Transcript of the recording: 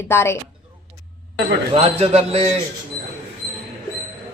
ರಾಜ್ಯದಲ್ಲಿ.